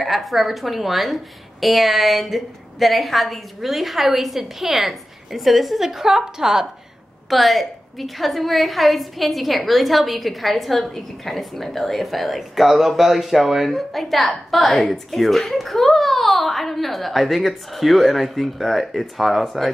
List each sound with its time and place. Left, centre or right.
0.0 s a woman's voice: centre